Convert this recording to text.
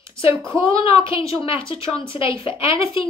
So call on Archangel Metatron today for anything.